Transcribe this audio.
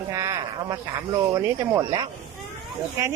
ค่ะ เอามา3 โลวันนี้จะหมดแล้ว เหลือแค่นี้